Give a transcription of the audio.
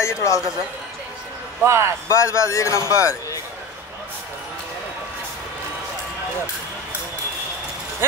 ये थोड़ा हल्का सा। बस बस बस, एक नंबर।